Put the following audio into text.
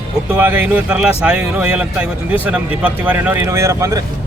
ಹುಟ್ಟುವಾಗ ಏನೂ ಇರ್ತಾರಲ್ಲ, ಸಾಯೋ ಏನೂ ಒಯ್ಯಲ್ಲ ಅಂತ. ಇವತ್ತಿನ ದಿವಸ ನಮ್ಮ ದೀಪಕ್ ತಿವಾರಿ ಅಣ್ಣವ್ರು ಏನು ಒಯ್ಯಾರಪ್ಪ ಅಂದ್ರೆ.